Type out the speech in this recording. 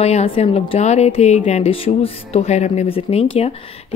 यहाँ से हम लोग जा रहे थे। ग्रैंड शूज़ तो खैर हमने विज़िट नहीं किया।